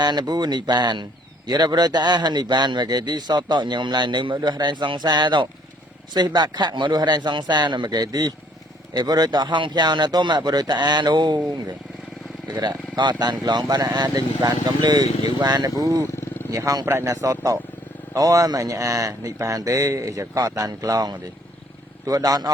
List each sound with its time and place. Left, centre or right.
0.0 s speech: right
4.4 s speech: right
12.5 s speech: right
16.8 s a man's voice: right